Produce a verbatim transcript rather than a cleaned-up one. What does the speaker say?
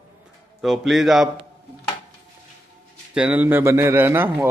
तो प्लीज़ आप चैनल में बने रहना।